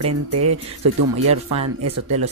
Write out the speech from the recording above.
Frente. Soy tu mayor fan, eso te lo